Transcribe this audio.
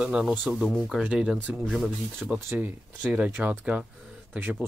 Nanosil domů, každý den si můžeme vzít třeba tři rajčátka, takže po